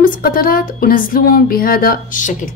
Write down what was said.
5 قطرات ونزلوهم بهذا الشكل.